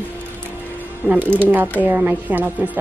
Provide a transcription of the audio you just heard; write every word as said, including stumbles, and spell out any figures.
And I'm eating out there on my channels and stuff.